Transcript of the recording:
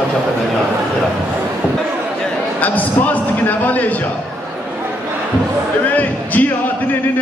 Çapemeniya xêra. Em spas dikin hevalê ja. Ew ê ciyê hatinê nine.